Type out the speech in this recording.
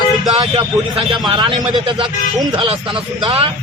सुद्धा किंवा पोलिसांच्या मारहाणीमध्ये त्याचा खून झाला असताना सुद्धा.